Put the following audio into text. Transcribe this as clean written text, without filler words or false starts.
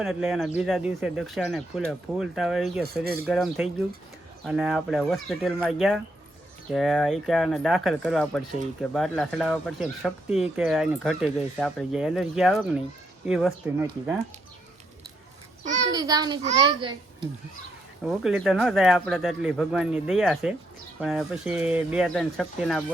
એટલે એના બીજા દિવસે દક્ષાને ફૂલે ફૂલ તાવ આવી ગયો, શરીર ગરમ થઈ ગયું અને આપણે હોસ્પિટલમાં ગયા કે એ કે આને દાખલ કરવા પડશે, એ કે બાટલા ચડાવવા પડશે ને શક્તિ કે આની ઘટી ગઈ છે. આપણે જે એલર્જી આવે કે નહીં એ વસ્તુ નહોતી. કાં? ઉકલી જવાની રહી ગઈ. ઉકલી તો ન જાય, આપણે તો એટલી ભગવાનની દયા છે. પણ પછી બે ત્રણ શક્તિના.